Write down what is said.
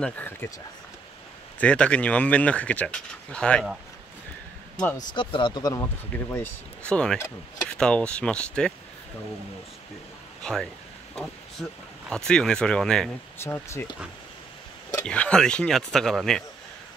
なくかけちゃう。贅沢にまんべんなくかけちゃう。はい。まあ薄かったら後からまたかければいいし。そうだね。蓋をしまして。蓋をもして。はい。熱っ。熱いよね、それはね。めっちゃ熱い。今まで火に当てたからね。